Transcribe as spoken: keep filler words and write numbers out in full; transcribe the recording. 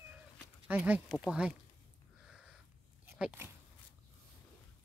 はいはい、ここはい。はい。